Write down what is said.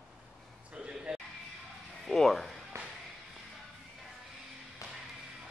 4.